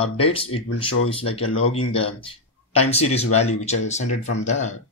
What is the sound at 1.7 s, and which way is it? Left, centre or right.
Speech, centre.